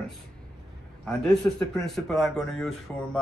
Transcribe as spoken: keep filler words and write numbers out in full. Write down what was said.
And this is the principle I'm going to use for my